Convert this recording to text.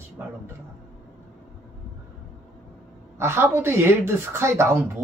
씨발놈들아. 아, 하버드, 예일드, 스카이 나오면.